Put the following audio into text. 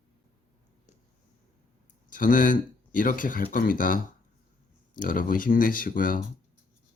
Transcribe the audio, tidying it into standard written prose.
저는 이렇게 갈 겁니다. 여러분 힘내시고요.